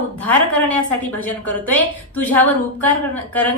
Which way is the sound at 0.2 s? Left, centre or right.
Centre.